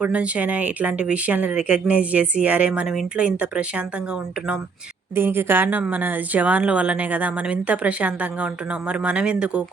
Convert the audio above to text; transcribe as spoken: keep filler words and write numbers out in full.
ఇప్పటి నుంచైనా ఇట్లాంటి విషయాలను రికగ్నైజ్ చేసి, అరే మనం ఇంట్లో ఇంత ప్రశాంతంగా ఉంటున్నాం, దీనికి కారణం మన జవాన్ల వల్లనే కదా, మనం ఇంత ప్రశాంతంగా ఉంటున్నాం, మరి మనం ఎందుకు?